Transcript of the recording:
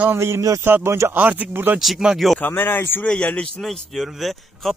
Ve 24 saat boyunca artık buradan çıkmak yok. Kamerayı şuraya yerleştirmek istiyorum ve